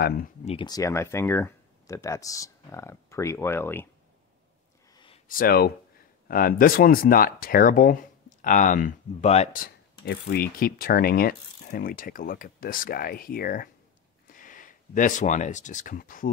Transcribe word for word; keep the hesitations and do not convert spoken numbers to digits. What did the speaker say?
Um, you can see on my finger that that's uh, pretty oily. So um, this one's not terrible, um, but if we keep turning it and we take a look at this guy here, this one is just completely